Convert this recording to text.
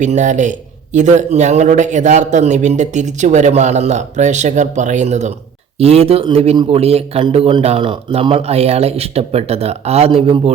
പിന്നാലെ ഇത് ഞങ്ങളുടെ യഥാർത്ഥ നിവിന്റെ തിരിച്ചുവരവാണെന്ന് പ്രേക്ഷകർ പറയുന്നതും. ഏതു നിവിൻ പോളിയെ കണ്ടുകൊണ്ടാണോ നമ്മൾ അയാളെ ഇഷ്ടപ്പെട്ടത്, ആ നിവിൻ.